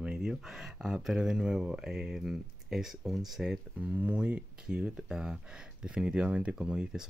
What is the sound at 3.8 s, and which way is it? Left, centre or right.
Speech, right.